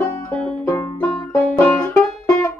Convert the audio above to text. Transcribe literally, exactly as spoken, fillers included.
(no speech)